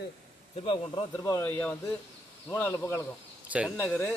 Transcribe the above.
திருப்பாக்குன்றம் திருப்பா ஐயா வந்து மூணாறுல போய் கலக்கும். சரி. நகர்.